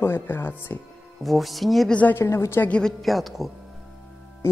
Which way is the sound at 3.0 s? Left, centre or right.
Centre.